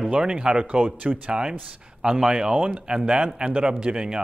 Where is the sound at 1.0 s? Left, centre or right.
Right.